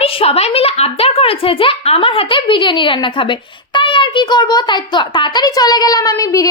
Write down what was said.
সবাই মিলে আবদার করেছে যে আমার হাতে বিরিয়ানি রান্না খাবে, তাই আর কি করব, তাই তাড়াতাড়ি চলে গেলাম আমি।